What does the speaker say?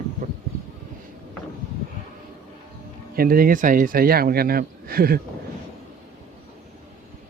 เห็นแต่อย่างนี้ใส่ยากเหมือนกันนะครับ